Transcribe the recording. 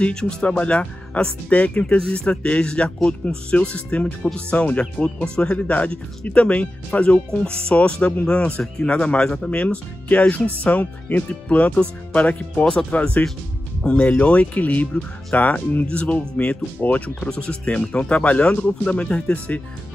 Ritmos, trabalhar as técnicas e estratégias de acordo com o seu sistema de produção, de acordo com a sua realidade, e também fazer o consórcio da abundância, que nada mais nada menos que é a junção entre plantas para que possa trazer um melhor equilíbrio, tá? E um desenvolvimento ótimo para o seu sistema. Então, trabalhando com o fundamento RTC,